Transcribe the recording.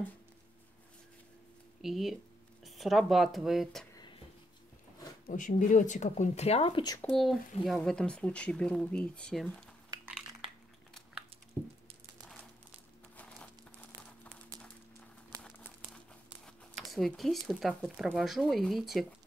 И срабатывает. В общем, берете какую-нибудь тряпочку. Я в этом случае беру, видите, свою кисть, вот так вот провожу, и видите,